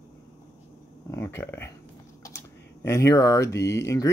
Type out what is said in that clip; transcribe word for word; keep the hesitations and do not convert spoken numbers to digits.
Okay. And here are the ingredients.